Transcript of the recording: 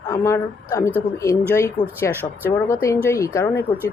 আমি তো খুব এনজয়ই করছি। আর সবচেয়ে বড় কথা, এনজয় এই কারণে করছি।